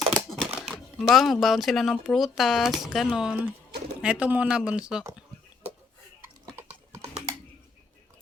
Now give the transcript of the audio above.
Halimbawa, magbaon sila ng prutas, ganon. Ito muna, bunso.